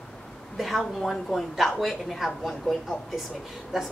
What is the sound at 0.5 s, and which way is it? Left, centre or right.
A woman's voice, centre.